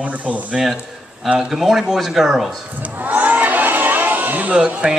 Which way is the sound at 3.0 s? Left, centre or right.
Right.